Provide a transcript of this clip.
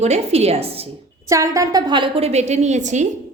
করে ফিরে আসছি। চাল ডালটা ভালো করে বেটে নিয়েছি।